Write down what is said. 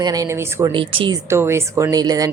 వేసుకోండి, చీజ్తో వేసుకోండి, లేదంటే.